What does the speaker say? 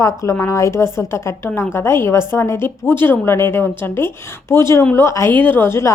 ఆకులు మనం 5 వస్తువులతో కట్టున్నాం కదా, ఈ వస్తువు అనేది పూజ రూమ్లో అనేది ఉంచండి. పూజ రూమ్లో 5 రోజులు.